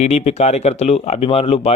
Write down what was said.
TDP కార్యకర్తలు, అభిమానులు.